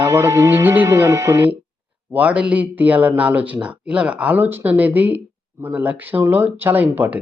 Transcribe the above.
వాడు ఒక ఇంజనీర్ని కనుక్కొని వాడెళ్ళి తీయాలన్న ఆలోచన. ఇలాగ ఆలోచన అనేది మన లక్ష్యంలో చాలా ఇంపార్టెంట్.